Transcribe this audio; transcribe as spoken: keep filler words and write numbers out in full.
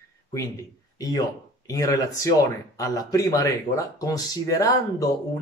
Quindi io, in relazione alla prima regola, considerando un